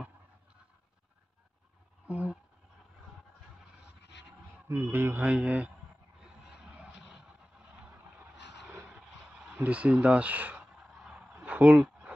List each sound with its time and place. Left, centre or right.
2.0 s speech: centre
4.6 s speech: right; by 5.7 s centre
6.5 s vehicle: centre
9.5 s speech: centre
11.3 s a sound: centre